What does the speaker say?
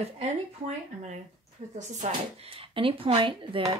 If any point, I'm going to put this aside, any point that